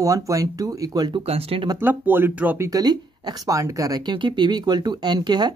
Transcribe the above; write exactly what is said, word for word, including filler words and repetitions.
One point two equal to constant, मतलब पॉलीट्रॉपिकली expand कर रहा है क्योंकि P V equal to N K है।